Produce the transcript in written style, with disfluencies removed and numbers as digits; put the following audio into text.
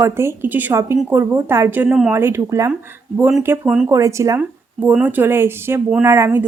পথে কিছু শপিং করব, তার জন্য মলে ঢুকলাম। বোনকে ফোন করেছিলাম, বোনও চলে এসছে। বোন আর আমি।